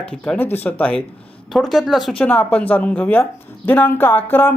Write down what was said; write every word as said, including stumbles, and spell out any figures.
ठिकाणी दिसत आहेत. थोडक्यातल्या सूचना आपण जाणून घेऊया. दिनांक अकरा.